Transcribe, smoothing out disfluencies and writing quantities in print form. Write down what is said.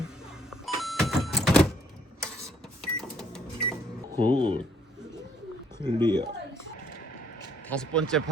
Good. Clear. 다섯 번째.